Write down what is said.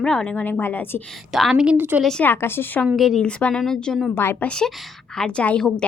আমরা অনেক অনেক ভালো আছি। তো আমি কিন্তু চলে এসেছি আকাশের সঙ্গে রিলস বানানোর জন্য বাইপাসে। আর যাই হোক।